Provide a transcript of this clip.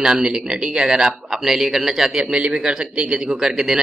नाम नहीं लिखना, ठीक है। अगर आप अपने लिए करना चाहती है अपने लिए भी कर सकती है, किसी को करके देना।